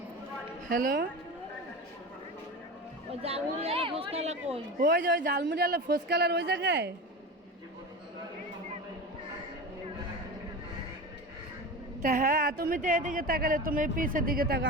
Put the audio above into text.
Hello, ওই যে ওই ঝালমুড়িওয়ালা ফুচকালার ওই জায়গায়। তা হ্যাঁ, তুমি তো এদিকে তাকালে, তুমি পিছের দিকে তাকাও।